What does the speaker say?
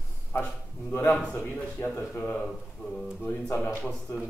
Îmi doream să vină și iată că dorința mea a fost.